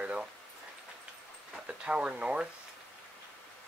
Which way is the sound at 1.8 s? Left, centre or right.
Right.